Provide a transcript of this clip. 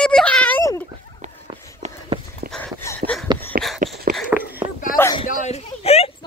Behind! Her battery died.